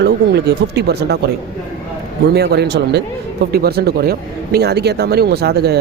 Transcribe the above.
அளவுக்கு உங்களுக்கு 50% குறையும். முழுமையாக குறையும்னு சொல்ல முடியாது, 50% குறையும். நீங்கள் அதுக்கேற்ற மாதிரி உங்கள் சாதக